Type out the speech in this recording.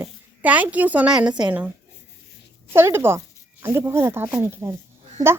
Thank you சொன்னால் என்ன செய்யணும்? சொல்லிட்டு போ. அங்கே போகாத, தாத்தா நிற்கிறாரு. இந்தா.